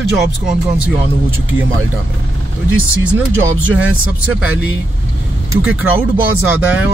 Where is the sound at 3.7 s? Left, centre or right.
Centre.